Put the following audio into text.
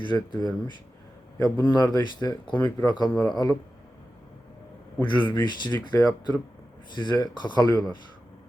Ücretli vermiş. Ya bunlar da işte komik bir rakamlara alıp ucuz bir işçilikle yaptırıp size kakalıyorlar.